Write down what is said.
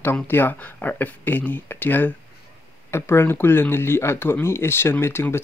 Tong tiah RFA nih a ṭial. April ni 24 ah tuahmi ASEAN meeting.